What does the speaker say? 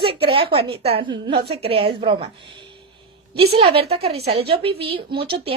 Se crea, Juanita, no se crea, es broma. Dice la Berta Carrizales, yo viví mucho tiempo.